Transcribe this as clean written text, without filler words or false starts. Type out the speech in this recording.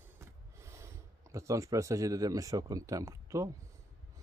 Do thonë shpresoj që do të jem me shokun tem këtu.